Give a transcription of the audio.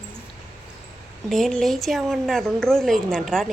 నేను లేచి ఏమన్నా 2 రోజులు అయిందంట్రా.